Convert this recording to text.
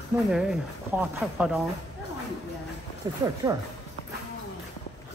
那你太夸张了。在这儿。